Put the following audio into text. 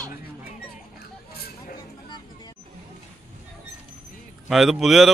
ഇത് പുതിയ.